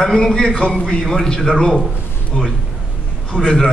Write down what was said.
대한민국의 건국임을 제대로 후배들.